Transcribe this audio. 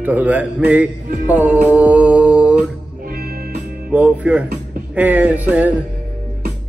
So let me hold both your hands and